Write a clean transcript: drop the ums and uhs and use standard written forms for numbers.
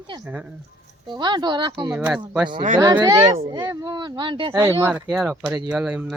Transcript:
હા. તો વાંઢો રાખો. એ વાત પછી બરાબર. એ મોહન વાંઢે. એ મારે ક્યારો ફરે ગયો, હાલો એમ.